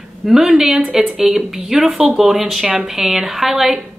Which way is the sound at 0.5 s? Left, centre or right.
Centre.